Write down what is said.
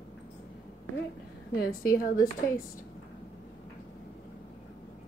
Alright, I'm gonna see how this tastes.